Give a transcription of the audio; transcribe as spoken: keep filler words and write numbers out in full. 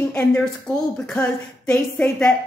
In their school because they say that.